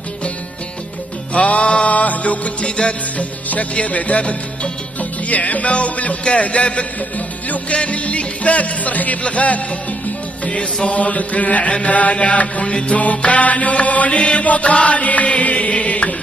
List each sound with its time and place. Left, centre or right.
1.3 s music: left